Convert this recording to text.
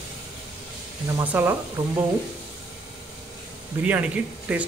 இந்த மசாலா ரொம்பவும் பிரியாணிக்கு டேஸ்ட்.